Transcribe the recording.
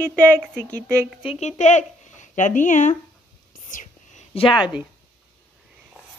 Tic, tic, tic, tic, tic. Jadinha. Jade.